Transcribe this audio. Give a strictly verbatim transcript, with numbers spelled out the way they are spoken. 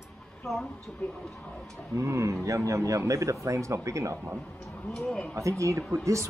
Prawn to be on top. Mmm, yum, yum, yum. Maybe the flame's not big enough, Mum. Yeah. I think you need to put this.